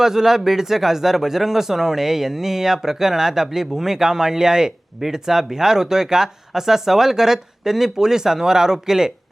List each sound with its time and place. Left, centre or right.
0.0 s speech: centre